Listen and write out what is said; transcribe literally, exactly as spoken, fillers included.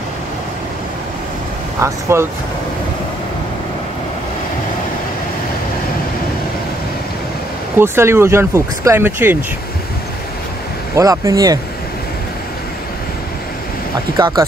Asphalt. Coastal erosion, folks. Climate change. All happening here. At the carcass.